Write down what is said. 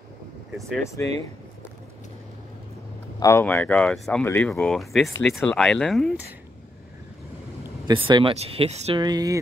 Because seriously, oh my gosh, it's unbelievable. This little island, there's so much history.